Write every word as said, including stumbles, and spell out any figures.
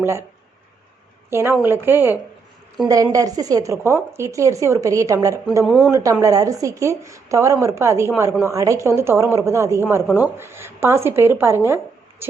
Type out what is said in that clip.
Tumbler. ஏன்னா உங்களுக்கு இந்த ரெண்டு அரிசி சேர்த்துருக்கோம். இட்லி அரிசி ஒரு பெரிய டம்ளர். இந்த மூணு டம்ளர் அரிசிக்கு துவரம் பருப்பு அதிகமாக இருக்கணும். அடைக்கு வந்து துவரம் பருப்பு தான் அதிகமாக இருக்கணும். பாசிப்பயிறு பாருங்கள்.